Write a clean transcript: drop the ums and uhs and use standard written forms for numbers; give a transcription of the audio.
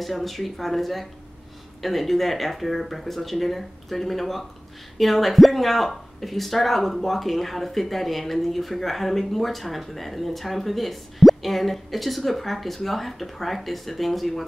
Down the street, 5 minutes back, and then do that after breakfast, lunch, and dinner, 30-minute walk. You know, like figuring out, if you start out with walking, how to fit that in, and then you figure out how to make more time for that, and then time for this. And it's just a good practice. We all have to practice the things we want.